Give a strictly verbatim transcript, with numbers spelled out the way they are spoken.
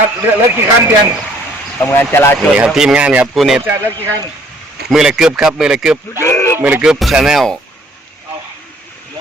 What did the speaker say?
เลือกเลือกกี่คันเตียง ทำงานจราจร นี่ครับทีมงานครับกูเน็ต จัดเลือกกี่คัน มือละกึบครับมือละกึบ มือละกึบ Channel.